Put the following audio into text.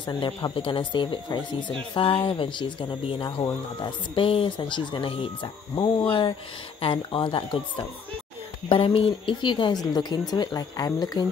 And they're probably gonna save it for season 5, and she's gonna be in a whole nother space, and she's gonna hate Zach more and all that good stuff. But I mean, if you guys look into it like I'm looking